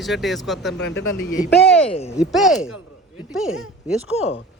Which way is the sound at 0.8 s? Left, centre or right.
Left.